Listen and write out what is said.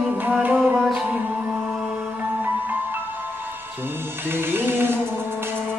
ভালোবাসি, চলতে গিয়ে।